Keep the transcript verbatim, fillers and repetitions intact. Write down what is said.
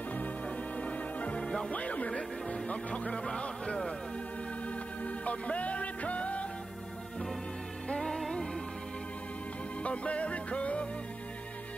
Now, wait a minute. I'm talking about uh, America. Mm, America.